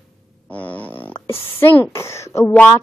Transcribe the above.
Sink water.